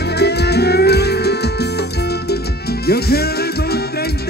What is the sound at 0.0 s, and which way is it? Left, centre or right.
Music, left.